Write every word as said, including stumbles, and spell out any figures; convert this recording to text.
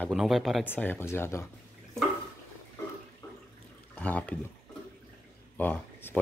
A água não vai parar de sair, rapaziada, ó. Rápido. Ó, você pode